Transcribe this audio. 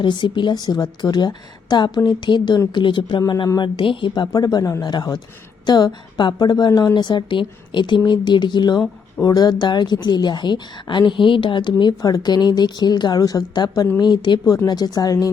रेसिपीला सुरुवात करूया. तर आपण इथे 2 किलोच्या प्रमाणामध्ये हे पापड बनवणार आहोत. तर पापड बनवण्यासाठी इथे मी 1.5 किलो उडद डाळ घेतलेली आहे आणि ही डाळ तुम्ही फडक्याने देखील गाळू शकता, पण मी इथे पुरणाच्या चाळणी.